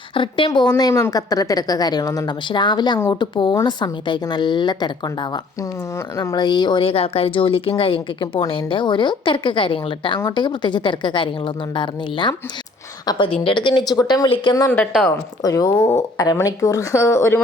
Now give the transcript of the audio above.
Return പോകുന്ന കഴിയുമ്പോൾ നമുക്ക് അത്ര തിരക്ക് കാര്യങ്ങളൊന്നും ഉണ്ടാവും. പക്ഷേ രാവിലെ അങ്ങോട്ട് പോണ സമയത്തായിരിക്കും നല്ല തിരക്കുണ്ടാവുക. നമ്മൾ ഈ ഓരോ ആൾക്കാർ ജോലിക്കും കാര്യങ്ങൾക്കും പോണേന്റെ ഒരു തിരക്ക് കാര്യങ്ങളിട്ട് അങ്ങോട്ടേക്ക് പ്രത്യേകിച്ച് തിരക്ക് കാര്യങ്ങളൊന്നും ഉണ്ടായിരുന്നില്ല. അപ്പോൾ ഇതിന്റെ ഇടയ്ക്ക് നിച്ചുക്കുട്ടൻ വിളിക്കുന്നുണ്ട് കേട്ടോ. ഒരു അരമണിക്കൂർ ഒരു.